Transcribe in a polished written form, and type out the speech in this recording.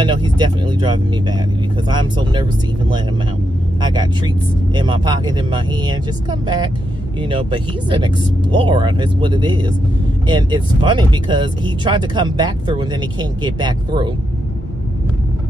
I know he's definitely driving me batty because I'm so nervous to even let him out. I got treats in my pocket, in my hand, just come back, you know, but he's an explorer is what it is. And it's funny because he tried to come back through and then he can't get back through.